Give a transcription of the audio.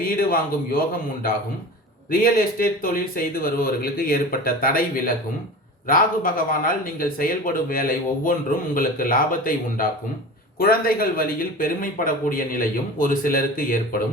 வீடு வாங்கும் யோகம் உண்டாகும். ரியல் எஸ்டேட் தொழில் செய்து வருபவர்களுக்கு ஏற்பட்ட தடை விலகும். ராகு பகவானால் நீங்கள் செயல்படும் வேலை ஒவ்வொன்றும் உங்களுக்கு லாபத்தை உண்டாக்கும். குழந்தைகள் வழியில் பெருமைப்படக்கூடிய நிலையும் ஒரு சிலருக்கு ஏற்படும்.